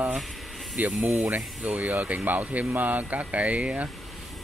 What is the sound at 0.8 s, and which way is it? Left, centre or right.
Speech, right.